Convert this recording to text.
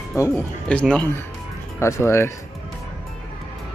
Oh, it's not. That's hilarious.